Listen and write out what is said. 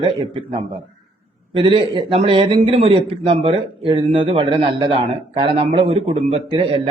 EPIC number. ഇതിൽ നമ്മൾ ഏതെങ്കിലും ഒരു എപ്പിക് നമ്പർ എഴുതുന്നത് വളരെ നല്ലതാണ്. കാരണം നമ്മൾ ഒരു കുടുംബത്തിലെ എല്ലാ